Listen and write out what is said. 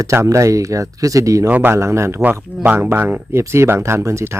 จำได้ก็คือสิดีเนาะบ้านหลังนั้นเพราะว่าบาง FC บางท่านเพิ่นสิถ